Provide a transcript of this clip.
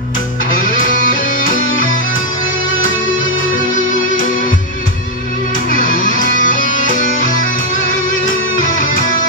(no speech)